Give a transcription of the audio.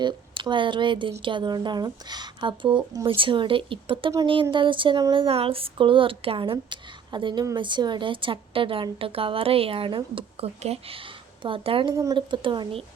വയറ് വേദനിക്കും, അതുകൊണ്ടാണ്. അപ്പോൾ ഉമ്മച്ചിയോട് ഇപ്പോഴത്തെ പണി എന്താണെന്ന് വെച്ചാൽ നമ്മൾ നാളെ സ്കൂൾ തുറക്കുകയാണ്. അതിന് ഉമ്മച്ചി ഇവിടെ ചട്ട ഇടാണ് കേട്ടോ, കവർ ചെയ്യാണ് ബുക്കൊക്കെ. അപ്പോൾ അതാണ് നമ്മുടെ ഇപ്പോഴത്തെ പണി.